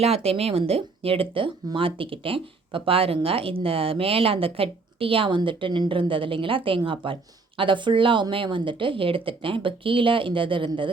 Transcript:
எல்லாத்தையுமே வந்து எடுத்து மாற்றிக்கிட்டேன். இப்போ பாருங்கள், இந்த மேலே அந்த கட்டியாக வந்துட்டு நின்றுருந்தது இல்லைங்களா தேங்காய் பால், அதை ஃபுல்லாகவுமே வந்துட்டு எடுத்துட்டேன். இப்போ கீழே இந்த இது இருந்தது.